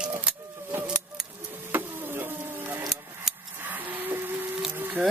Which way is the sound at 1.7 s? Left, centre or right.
Right.